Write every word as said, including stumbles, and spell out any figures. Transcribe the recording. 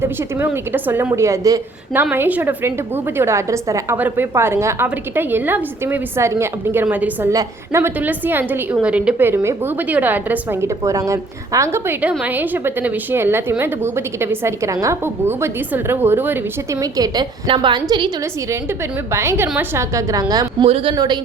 விஷயத்தையுமே உங்ககிட்ட சொல்ல முடியாது. நான் மகேஷோட ஃப்ரெண்டு பூபதியோட அட்ரஸ் தரேன், அவரை போய் பாருங்க, அவர்கிட்ட எல்லா விஷயத்தையுமே விசாரிங்க அப்படிங்கிற மாதிரி சொல்ல நம்ம துளசி அஞ்சலி இவங்க ரெண்டு பேருமே பூபதியோட அட்ரஸ் வாங்கிட்டு போறாங்க. அங்கே போயிட்டு மகேஷை பத்தின விஷயம் எல்லாத்தையுமே அந்த பூபதி கிட்ட விசாரிக்கிறாங்க. அப்போ பூபதி சொல்ற ஒரு ஒரு விஷயத்தையுமே கேட்டு நம்ம அஞ்சலி துளசி ரெண்டு பேருமே பயங்கரமா ஷாக் ஆகுறாங்க. முருகனோட.